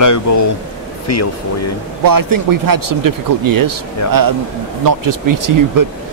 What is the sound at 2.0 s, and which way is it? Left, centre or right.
Speech, right.